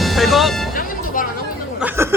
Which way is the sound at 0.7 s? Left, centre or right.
Left.